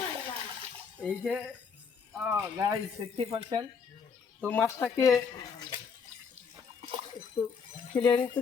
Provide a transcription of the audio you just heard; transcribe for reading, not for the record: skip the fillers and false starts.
এই যে গাইস দেখতে পাচ্ছেন, তো মাছটাকে একটু খেলে নিতে।